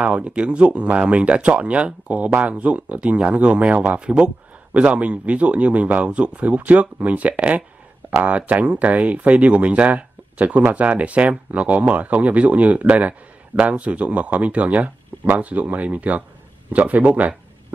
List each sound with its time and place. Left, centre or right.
0.0 s speech: right
4.0 s speech: centre